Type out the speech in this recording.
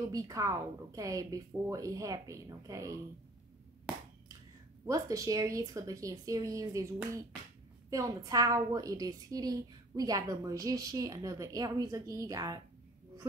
Be called, okay, before it happened, okay? What's the Chariots for the Cancerians this week? Film the Tower, it is hitting. We got the Magician, another Aries again. You got